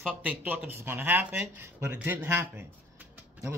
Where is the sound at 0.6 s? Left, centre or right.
Right.